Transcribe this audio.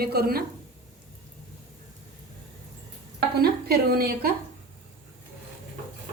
करून आपण फिरवून एक.